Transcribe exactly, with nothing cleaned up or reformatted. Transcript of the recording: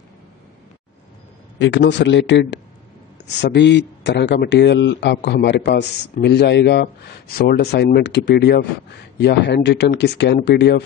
इग्नू से रिलेटेड सभी तरह का मटेरियल आपको हमारे पास मिल जाएगा। सोल्ड असाइनमेंट की पीडीएफ या हैंड रिटन की स्कैन पीडीएफ।